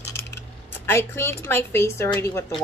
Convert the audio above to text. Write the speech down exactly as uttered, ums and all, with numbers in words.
I cleaned my face already with the